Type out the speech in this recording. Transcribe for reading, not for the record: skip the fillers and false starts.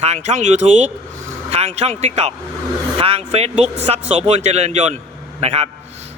ทางช่อง YouTube ทางช่อง TikTok ทาง Facebook ทรัพย์โสพลเจริญยนต์นะครับ